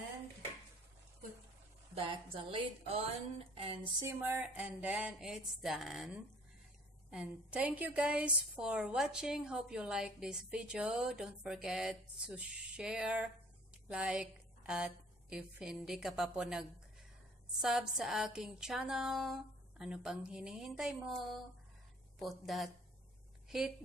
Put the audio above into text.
And put back the lid on and simmer, and then it's done. And thank you guys for watching. Hope you like this video. Don't forget to share, like, at if hindi ka pa po nag-sub sa aking channel, ano pang hinihintay mo? Hit.